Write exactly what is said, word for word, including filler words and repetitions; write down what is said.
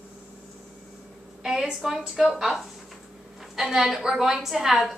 A is going to go up, and then we're going to have